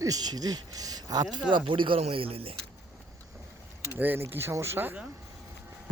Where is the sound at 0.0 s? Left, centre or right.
Right.